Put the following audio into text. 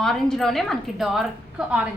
ఆరెంజ్లోనే మనకి dark orange.